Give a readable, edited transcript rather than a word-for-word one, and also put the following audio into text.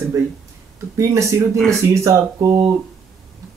भाई, तो पीर नसीरुद्दीन नसीर साहब को।